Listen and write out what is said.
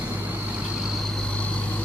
(no speech)